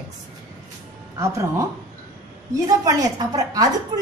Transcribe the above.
அப்புறம் இதை பண்ணியாச்சு. அப்புறம் அதுக்குள்ள.